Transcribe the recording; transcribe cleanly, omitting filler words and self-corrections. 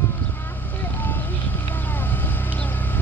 After A,